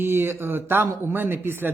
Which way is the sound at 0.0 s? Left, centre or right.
Right.